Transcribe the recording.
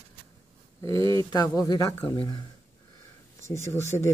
Eita, vou virar a câmera. Assim, se você